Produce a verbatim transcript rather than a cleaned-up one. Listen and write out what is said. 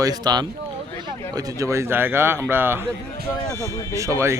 স্থান, ঐতিহ্যবাহী জায়গা। আমরা সবাই।